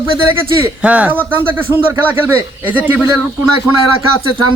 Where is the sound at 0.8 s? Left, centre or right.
Centre.